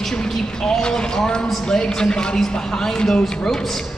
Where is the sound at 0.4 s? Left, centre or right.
Centre.